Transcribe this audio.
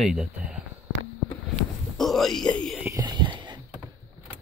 Wejdę teraz. Ojej.